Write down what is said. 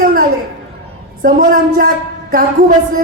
घेऊन आले. समोर आमच्या काकू बसले.